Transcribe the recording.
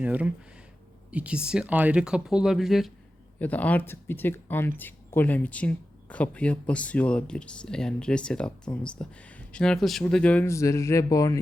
Düşünüyorum. İkisi ayrı kapı olabilir ya da artık bir tek antik golem için kapıya basıyor olabiliriz. Yani reset attığımızda. Şimdi arkadaşlar, burada gördüğünüz üzere Reborn.